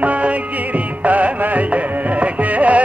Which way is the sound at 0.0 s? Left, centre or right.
Right.